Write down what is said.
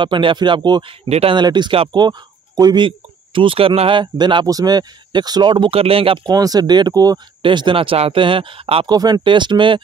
या फिर आपको डेटा एनालिटिक्स के आपको कोई भी चूज़ करना है। Then आप उसमें एक स्लॉट बुक कर लेंगे आप कौन से डेट को टेस्ट देना चाहते हैं। आपको फ्रेंड टेस्ट में।